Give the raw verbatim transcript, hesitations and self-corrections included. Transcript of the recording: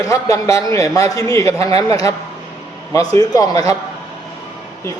ครับดังๆเนี่ยมาที่นี่กันทางนั้นนะครับ มาซื้อกล้องนะครับ ที่